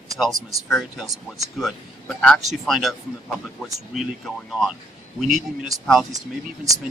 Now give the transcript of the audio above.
Tells them as fairy tales of what's good, but actually find out from the public what's really going on. We need the municipalities to maybe even spend